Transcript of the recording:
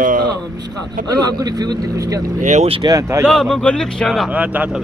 مش قاع. أنا أقول لك في ودك واش كانت. إيه واش كانت؟ لا ما نقولكش أنا. هات.